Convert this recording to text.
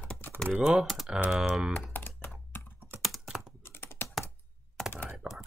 그리고 my box.